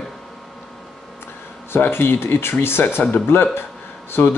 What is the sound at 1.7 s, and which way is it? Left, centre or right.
Mantra, left.